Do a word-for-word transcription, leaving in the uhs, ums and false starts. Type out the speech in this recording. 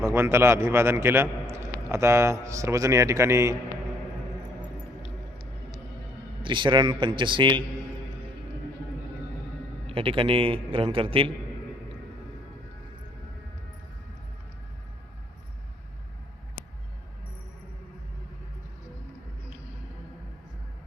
भगवंताला अभिवादन केलं. आता सर्वजण या ठिकाणी त्रिशरण पंचशील या ठिकाणी ग्रहण करतील.